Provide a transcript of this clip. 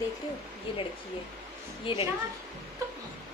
देख रहे हो, ये लड़की है, ये लड़की।